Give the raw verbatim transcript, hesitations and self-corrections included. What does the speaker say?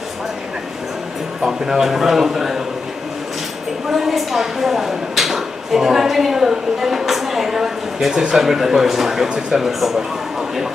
పంపినా కానీ. ఎప్పుడు రాగలుగుతారు హైదరాబాద్కి? ఎప్పుడంటే స్పాట్ కూడా రాగలను, ఎందుకంటే నేను ఇంటర్వ్యూ కోసమే హైదరాబాద్. కేసీఆర్ పెట్టుకో, కేసీఆర్ పెట్టుకో ఫస్ట్. ఓకే.